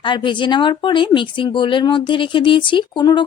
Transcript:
আর ভেজে নেওয়ার পরে মিক্সিং বোলের মধ্যে রেখে দিয়েছি। কোনো।